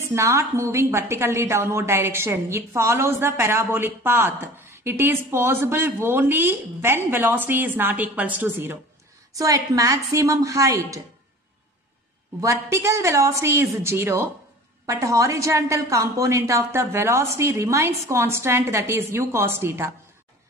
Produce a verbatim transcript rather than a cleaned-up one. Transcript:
Not moving vertically downward direction. It follows the parabolic path. It is possible only when velocity is not equals to zero. So at maximum height, vertical velocity is zero, but horizontal component of the velocity remains constant, that is u cos theta.